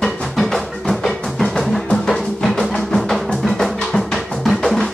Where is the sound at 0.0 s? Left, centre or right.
Centre.